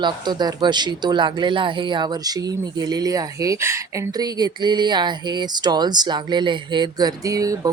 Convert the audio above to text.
लागतो दरवर्षी, तो लागलेला आहे. यावर्षी मी गेलेली आहे, एंट्री घेतलेली आहे, स्टॉल्स लागलेले आहेत, गर्दी.